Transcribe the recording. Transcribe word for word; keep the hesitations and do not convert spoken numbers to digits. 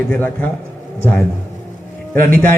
বেঁধে রাখা যায় না। এরা নিতাই।